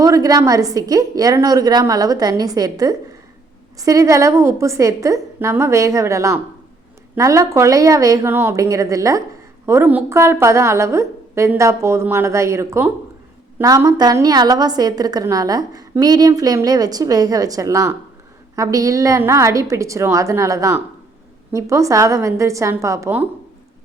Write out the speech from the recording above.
100 gram அரிசிக்கு 200 gram அளவு தண்ணி சேர்த்து சிறிதளவு உப்பு சேர்த்து நம்ம வேக விடலாம். நல்லா கொலையாக வேகணும் அப்படிங்கிறது இல்லை, ஒரு முக்கால் பதம் அளவு வெந்தால் போதுமானதாக இருக்கும். நாம் தண்ணி அளவாக சேர்த்துருக்கிறனால மீடியம் ஃப்ளேம்லேயே வச்சு வேக வச்சிடலாம். அப்படி இல்லைன்னா அடி பிடிச்சிரும், அதனால தான். இப்போது சாதம் வெந்துருச்சான்னு பார்ப்போம்.